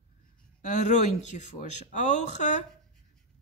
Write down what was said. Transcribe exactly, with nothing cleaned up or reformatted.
Een rondje voor zijn ogen.